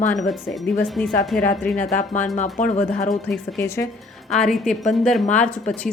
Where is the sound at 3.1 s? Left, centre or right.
Centre.